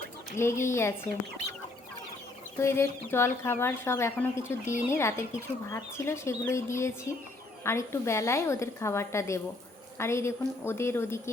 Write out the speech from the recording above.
লেগেই আছে। তো এদের জল খাবার সব এখনও কিছু দিইনি, রাতের কিছু ভাত ছিল সেগুলোই দিয়েছি, আর একটু বেলায় ওদের খাবারটা দেব। আর এই দেখুন ওদের ওদিকে।